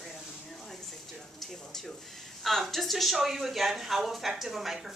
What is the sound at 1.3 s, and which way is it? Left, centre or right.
Speech, centre.